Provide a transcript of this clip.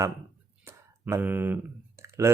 มัน เริ